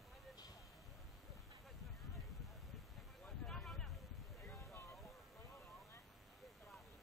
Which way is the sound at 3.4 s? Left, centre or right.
Centre.